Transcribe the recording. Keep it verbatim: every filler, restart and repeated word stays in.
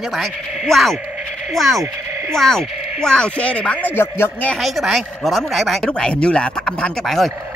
Nha các bạn. Wow, wow, wow, wow, xe này bắn nó giật giật nghe hay các bạn. Và bấm nút này các bạn, cái nút này hình như là tắt âm thanh các bạn ơi.